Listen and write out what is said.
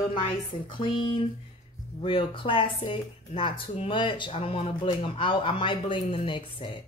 Nice and clean, real classic, not too much. I don't want to bling them out. I might bling the next set.